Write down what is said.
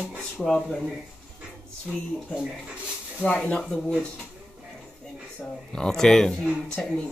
Scrub and sweep and brighten up the wood. Kind of thing. So I have a few techniques.